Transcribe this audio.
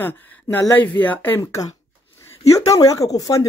Na live ya MK, yo ntango oyaka kofandela.